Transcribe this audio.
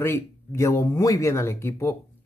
Llevó muy bien al equipo.